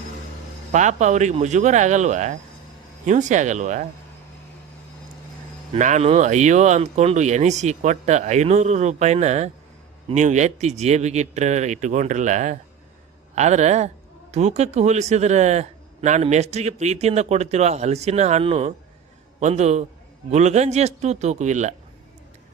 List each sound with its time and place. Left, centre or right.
0.7 s speech: right
5.7 s speech: right